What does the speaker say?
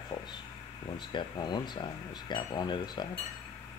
One scalpel on one side, a scalpel on the other side.